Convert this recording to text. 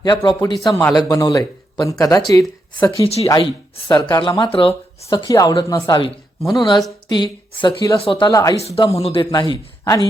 या प्रॉपर्टीचा मालक बनवलंय. पण कदाचित सखीची आई सरकारला मात्र सखी आवडत नसावी, म्हणूनच ती सखीला स्वतःला आई सुद्धा म्हणू देत नाही आणि.